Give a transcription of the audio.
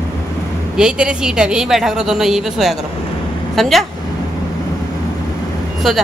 यही तेरी सीट है, यहीं बैठा करो दोनों, यहीं पे सोया करो, समझा? सो जा।